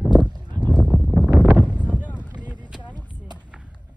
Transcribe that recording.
Les Indiens, les pyramides, c'est.